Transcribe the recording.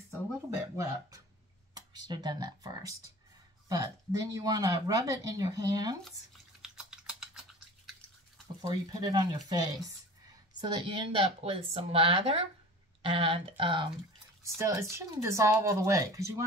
It's a little bit wet. I should have done that first. But then you want to rub it in your hands before you put it on your face so that you end up with some lather, and still it shouldn't dissolve all the way because you want